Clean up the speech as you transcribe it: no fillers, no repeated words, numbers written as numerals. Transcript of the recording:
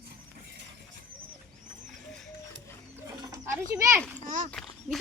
આરુષી બેન. હા.